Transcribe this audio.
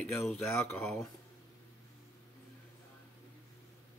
It goes to alcohol.